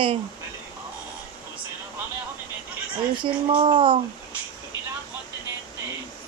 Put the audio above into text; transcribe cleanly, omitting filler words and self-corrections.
Ayusin mo. Ilang kontinente?